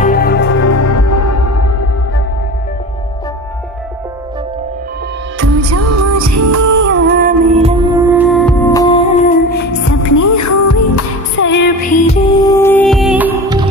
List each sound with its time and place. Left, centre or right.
0.0 s music: left
0.7 s music: left
5.4 s music: right
6.9 s music: right; by 9.7 s left
9.8 s music: left
11.3 s music: left
12.4 s music: centre